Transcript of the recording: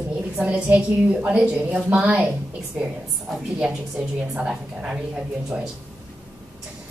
Me because I'm going to take you on a journey of my experience of pediatric surgery in South Africa, and I really hope you enjoy it.